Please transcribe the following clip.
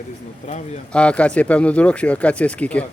Різнотрав'я. А акація, певно, дорогше, акація скільки? Так.